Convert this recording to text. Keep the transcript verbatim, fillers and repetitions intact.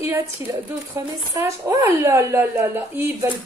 Y a-t-il d'autres messages? Oh là là là là, ils veulent.